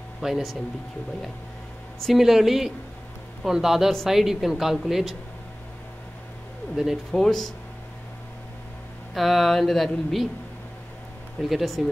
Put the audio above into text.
Minus MBQ by I. Similarly, on the other side you can calculate the net force, and that will be, we'll get a similar.